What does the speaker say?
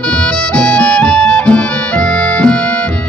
(no speech)